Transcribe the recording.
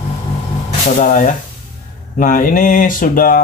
Saudara ya. Nah, ini sudah.